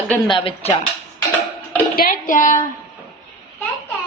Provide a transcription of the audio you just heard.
गंदा बच्चा। टाटा।